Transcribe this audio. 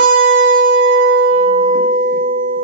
(no speech)